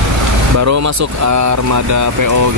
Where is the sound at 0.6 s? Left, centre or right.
Right.